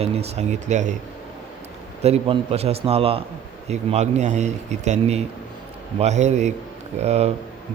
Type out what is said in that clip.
यांनी सांगितले आहे. तरी पण प्रशासनाला एक मागणी आहे की त्यांनी बाहेर एक.